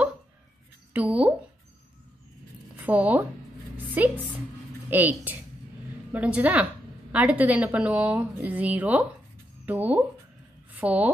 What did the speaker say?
2 4 6 8 முடிஞ்சுதா? அடுத்தது என்ன பண்ணுவோம்? 0 2 4.